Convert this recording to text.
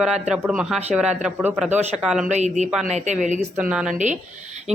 శివరాత్రి అప్పుడు, మహాశివరాత్రి అప్పుడు ప్రదోష కాలంలో ఈ దీపాన్ని అయితే వెలిగిస్తున్నానండి.